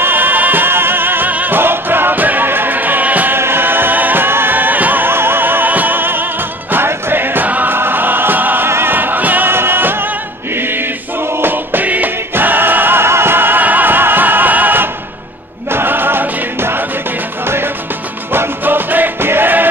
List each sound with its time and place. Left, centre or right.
0.0 s opera: right
1.3 s music: right
1.6 s music: right
3.3 s music: right
8.6 s music: right
8.9 s music: right
11.4 s music: right
18.3 s music: right